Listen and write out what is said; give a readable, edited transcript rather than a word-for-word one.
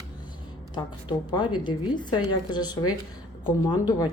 Так, хто в парі, дивіться, як же ж ви командувати.